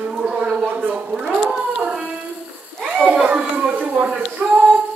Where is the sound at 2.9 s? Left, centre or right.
Right.